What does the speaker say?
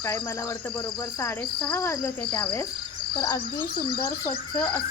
काय मला वाटतं बरोबर 6:30 वाजले होते त्यावेळेस. तर अगदी सुंदर स्वच्छ.